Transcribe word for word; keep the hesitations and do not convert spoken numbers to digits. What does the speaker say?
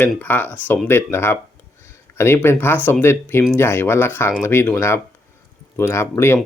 เป็นพระสมเด็จนะครับ อันนี้เป็นพระสมเด็จพิมพ์ใหญ่วัดระฆังนะพี่ดูนะครับ ดูนะครับเลี่ยม